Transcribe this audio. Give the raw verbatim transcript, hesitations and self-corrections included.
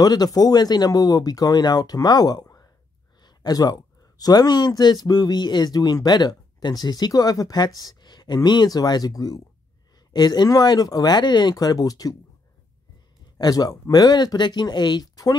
Note that the full Wednesday number will be going out tomorrow as well. So that means this movie is doing better than The Secret of the Pets and Minions: The Rise of Gru. It is in line with Aladdin and Incredibles two as well. Marilyn is predicting a twenty.